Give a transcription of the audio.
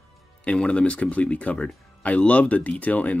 And one of them is completely covered. I love the detail and